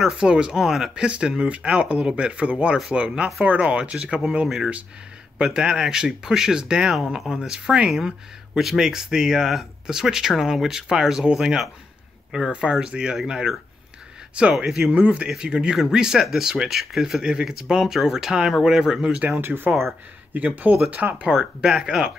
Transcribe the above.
Water flow is on, a piston moves out a little bit for the water flow. Not far at all, it's just a couple millimeters. But that actually pushes down on this frame, which makes the switch turn on, which fires the whole thing up, or fires the igniter. So if you move, if you can reset this switch, because if it gets bumped or over time or whatever, it moves down too far, you can pull the top part back up.